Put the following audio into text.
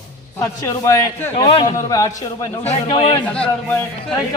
700 रुपये, 51 रुपये, 800 रुपये, 900 रुपये, 1000 रुपये.